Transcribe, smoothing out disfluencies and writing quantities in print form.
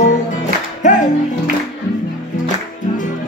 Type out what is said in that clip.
Hey!